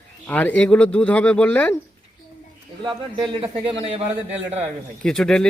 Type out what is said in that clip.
আর এগুলো দুধ হবে বললেন? এগুলো আপনার 1.5 লিটার থেকে, মানে এভারেজে 1.5 লিটার আসবে ভাই। কিছু 1.5।